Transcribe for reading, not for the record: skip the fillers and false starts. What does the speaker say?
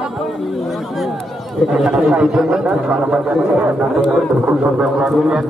সেখানে খুব সুন্দর।